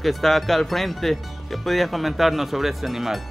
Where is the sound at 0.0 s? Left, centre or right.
Centre.